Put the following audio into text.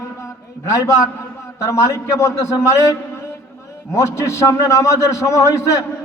Driver তার মালিককে বলতেছেন, মালিক, মসজিদ সামনে নামাজের সময় হয়েছে।